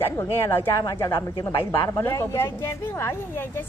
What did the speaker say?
Ảnh còn nghe lời cha mà cha làm được chuyện mà bậy bạ nó lớn con. Giờ cha biết lỗi như vậy cha.